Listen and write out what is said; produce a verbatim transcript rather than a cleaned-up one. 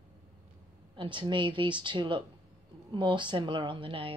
And to me, these two look more similar on the nail.